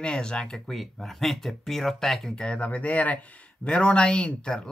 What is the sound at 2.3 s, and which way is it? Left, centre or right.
Speech, left.